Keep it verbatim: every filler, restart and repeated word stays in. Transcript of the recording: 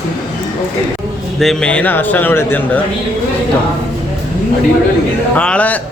ഇതേ മെയിൻ ആശാൻ ഇവിടെ എത്തിയിട്ടുണ്ട്. ആളെ.